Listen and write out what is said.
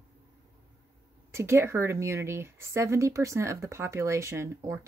To get herd immunity, 70% of the population, or